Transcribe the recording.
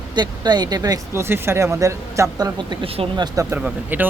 প্রত্যেকটা এই টাইপের এক্সক্লুসিভ শাড়ি আমাদের চারতলার প্রত্যেকটা শোরুমে আসতে আপনারা পাবেন। এটা।